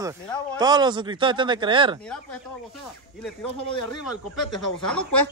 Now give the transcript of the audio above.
Todos los suscriptores tienen de creer. Mira pues esta babosada. Y le tiró solo de arriba el copete. Esa babosada no cuesta.